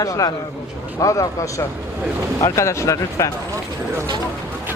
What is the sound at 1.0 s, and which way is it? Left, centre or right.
Speech, left.